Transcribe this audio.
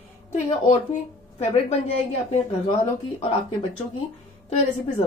तो ये और भी फेवरेट बन जाएगी अपने घर वालों की और आपके बच्चों की। तो ये रेसिपी।